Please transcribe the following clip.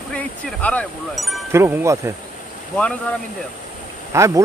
H를 알아요, 몰라요? 들어본 것 같아. 뭐 하는 사람인데요? 아, 몰라.